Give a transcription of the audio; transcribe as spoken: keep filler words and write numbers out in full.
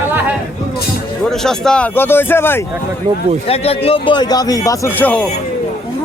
গরু সস্তা। কত হয়েছে ভাই? এক লাখ নব্বই। এক লাখ নব্বই, গাভি বাছুর সহ।